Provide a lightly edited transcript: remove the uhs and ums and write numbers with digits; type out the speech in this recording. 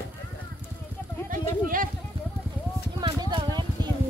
Nhưng mà bây giờ em tìm.